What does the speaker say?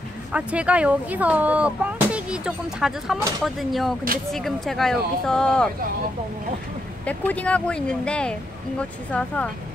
아, 제가 여기서 뻥튀기 조금 자주 사 먹거든요. 근데 지금 제가 여기서 레코딩하고 있는데 이거 주셔서.